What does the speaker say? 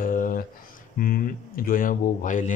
जो है वो वायलेंस।